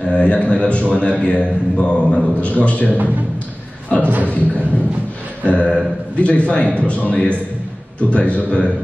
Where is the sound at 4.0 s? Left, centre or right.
Right.